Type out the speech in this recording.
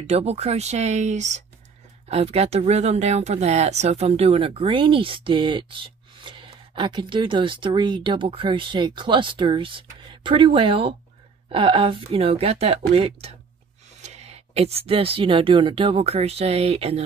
Double crochets, I've got the rhythm down for that. So if I'm doing a greenie stitch, I can do those 3 double crochet clusters pretty well. I've, you know, got that licked. It's this, you know, doing a double crochet and then